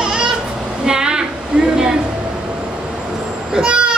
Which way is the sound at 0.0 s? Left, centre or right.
Centre.